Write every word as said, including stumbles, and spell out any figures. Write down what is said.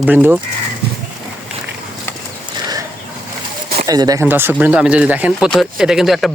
বৃন্দ, এই যে দেখেন দর্শক বৃন্দ, আমি যদি দেখেন এটা কিন্তু একটা।